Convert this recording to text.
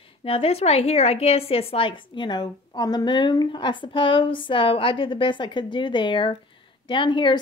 Now this right here, I guess it's like, you know, on the moon, I suppose. So I did the best I could do there. Down here.